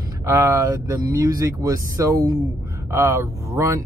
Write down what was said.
The music was so run.